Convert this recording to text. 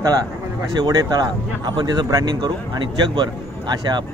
तळा असे वडे तळा आपण त्याचं ब्रँडिंग करू आणि जगभर अशा.